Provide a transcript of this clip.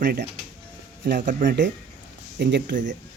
பண்ணிட்டேன். இல்லை, கட் பண்ணிவிட்டு இன்ஜெக்டர் இது.